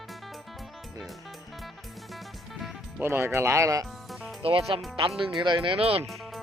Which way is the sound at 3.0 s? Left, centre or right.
Right.